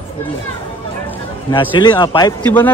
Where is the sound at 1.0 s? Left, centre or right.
Centre.